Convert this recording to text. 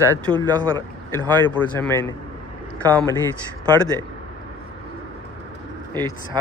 التول الأخضر الهاي البرج همين كامل هيك پرده هيك.